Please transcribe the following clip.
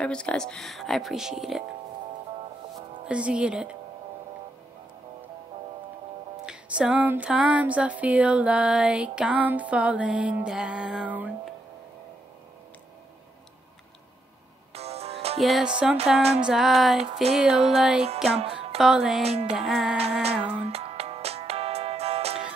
Guys. I appreciate it. Let's get it. Sometimes I feel like I'm falling down. Yeah, sometimes I feel like I'm falling down.